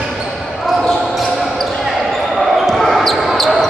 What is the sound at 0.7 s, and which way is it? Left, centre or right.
Basketball bounce, centre.